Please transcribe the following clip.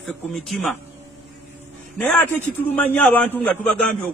Ku mitima. Naye ate kituluma nnyo abantu nga tubagambye.